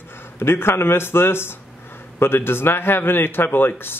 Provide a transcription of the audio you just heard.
I do kind of miss this, but it does not have any type of like